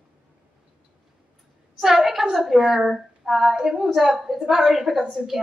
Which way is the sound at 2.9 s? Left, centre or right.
Centre.